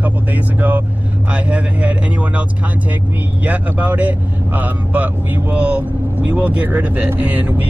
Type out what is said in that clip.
Couple days ago. I haven't had anyone else contact me yet about it, but we will get rid of it, and we